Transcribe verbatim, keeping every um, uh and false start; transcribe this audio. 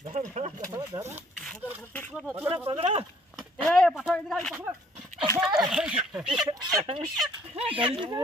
ধরো ধরো ধরো, পকড়ো পকড়ো। এ পাঠা এদিকে আয়, পাঠা।